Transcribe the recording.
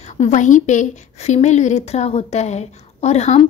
वहीं पे female urethra होता है और हम।